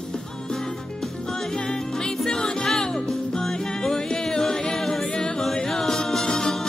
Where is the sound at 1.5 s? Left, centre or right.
Centre.